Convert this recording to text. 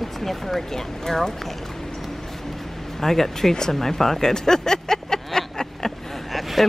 Sniff her again. They're okay. I got treats in my pocket. They're